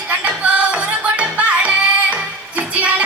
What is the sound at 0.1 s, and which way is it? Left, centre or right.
Music, centre.